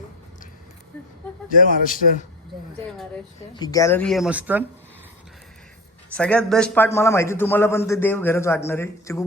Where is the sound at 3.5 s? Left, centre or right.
Centre.